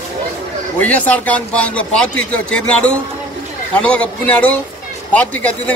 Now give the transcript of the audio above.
YSR Congress party చేరినాడు, కండువా కప్పుకున్నాడు. పార్టీకి అతీతంగా.